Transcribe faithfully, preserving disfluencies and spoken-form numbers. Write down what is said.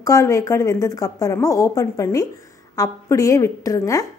முக்கால் வேக்காடு வெந்ததுக்கு அப்புறமா ஓப்பன் பண்ணி அப்படியே விட்டுருங்க.